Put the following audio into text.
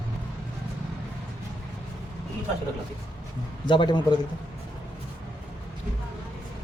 जा पाठी मग परत एकदा.